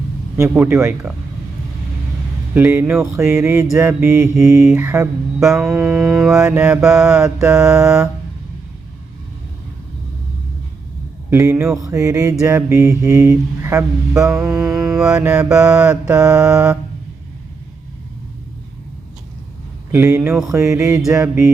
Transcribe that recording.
ഇനി കൂട്ടി വായിക്കാം. ലിനുഖ്രിജ ബിഹി ഹബ്ബൻ വനബാതാ. ലിനുഖ്രിജ ബിഹി ഹബ്ബൻ വനബാതാ. ലിനുഖ്രിജ.